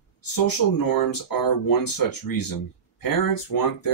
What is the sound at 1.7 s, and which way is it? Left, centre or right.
Speech, left.